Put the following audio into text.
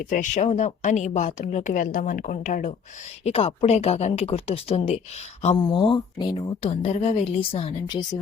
Fresh అవుదాం అని బాత్రూంలోకి వెళ్దాం అనుకుంటాడు. ఇక అప్పుడే గగన్కి గుర్తొస్తుంది, అమ్మో నేను తొందరగా వెళ్ళి స్నానం చేసి.